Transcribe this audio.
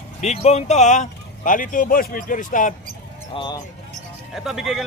Big bone to ha. Bali 2 balls with your stud. Oo. Ito, bigay ko.